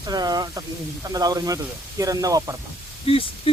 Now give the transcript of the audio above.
टनाचं average मिळत होतं किरण न वापरता? 30.